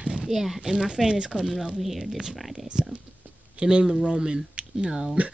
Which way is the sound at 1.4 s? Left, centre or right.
Centre.